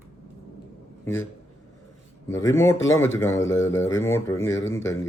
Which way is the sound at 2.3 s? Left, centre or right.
Centre.